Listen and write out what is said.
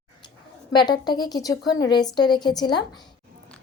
ব্যাটারটাকে কিছুক্ষণ রেস্টে রেখেছিলাম।